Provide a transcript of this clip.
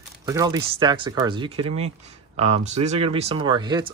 Look at all these stacks of cards. Are you kidding me? So these are going to be some of our hits.